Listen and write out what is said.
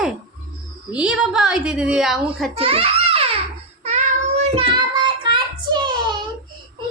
ই বাবা, ওই দিদি আঙুর খাচ্ছে। আবার কাছে।